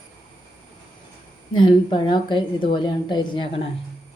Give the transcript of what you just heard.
ഞാൻ പഴമൊക്കെ ഇതുപോലെയാണ് കേട്ടോ അരിഞ്ഞേക്കണേ.